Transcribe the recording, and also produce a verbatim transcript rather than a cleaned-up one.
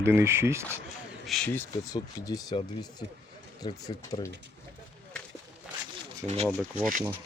один і шість, шість тисяч п'ятсот п'ятдесят, двісті тридцять три. Ціна адекватна.